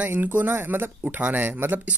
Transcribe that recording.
इनको ना मतलब उठाना है, मतलब।